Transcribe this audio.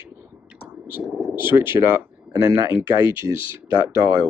Switch it up, and then that engages that dial.